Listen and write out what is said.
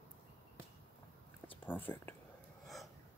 It's perfect.